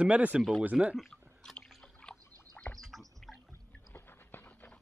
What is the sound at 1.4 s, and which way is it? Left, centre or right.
Drip, centre.